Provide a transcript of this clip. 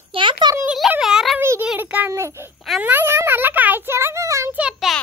ഞാൻ പറഞ്ഞില്ലേ വേറെ വീഡിയോ എടുക്കാന്ന്. എന്നാ ഞാൻ നല്ല കാഴ്ചകളൊക്കെ കാണിച്ചട്ടെ.